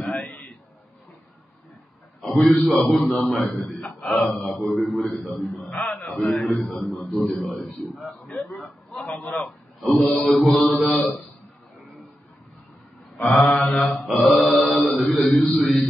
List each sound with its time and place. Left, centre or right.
0.0 s a sound: centre
2.7 s a man's voice: centre
8.4 s a man's voice: left
9.8 s a man's voice: centre
13.1 s mantra: centre